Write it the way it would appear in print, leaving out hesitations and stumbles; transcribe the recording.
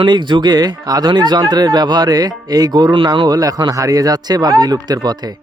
আধুনিক যুগে আধুনিক যন্ত্রের ব্যবহারে এই গরুর নাঙল এখন হারিয়ে যাচ্ছে বা বিলুপ্তের পথে।